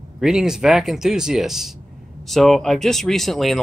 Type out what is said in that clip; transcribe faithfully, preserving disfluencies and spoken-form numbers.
Greetings, vac enthusiasts. So I've just recently, in the